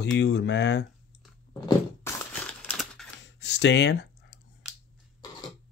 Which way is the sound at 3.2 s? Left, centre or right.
Left.